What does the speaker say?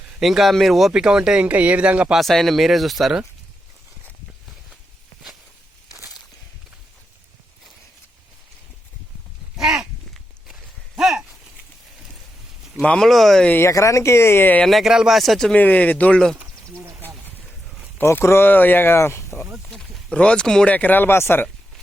ఇంకా మీరు ఓపిక ఉంటే ఇంకా ఏ విధంగా పాస్ అయ్యని మీరే చూస్తారు. మామూలు ఎకరానికి ఎన్ని ఎకరాలు పాసొచ్చు మీ దూళ్ళు? రోజుకు 3 ఎకరాలు పాస్తారు.